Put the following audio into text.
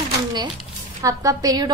हमने आपका।